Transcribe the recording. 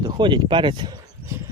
Доходять, перець.